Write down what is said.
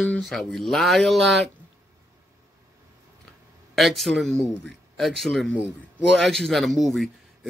How we lie a lot. Excellent movie. Excellent movie. Well, actually, it's not a movie.